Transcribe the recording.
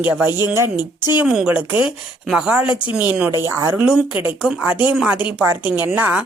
வையுங்க. நிச்சயம் உங்களுக்கு மகாலட்சுமியினுடைய அருளும் கிடைக்கும். அதே மாதிரி பார்த்தீங்கன்னா